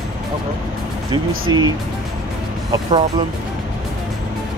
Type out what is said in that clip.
Okay. Do you see a problem?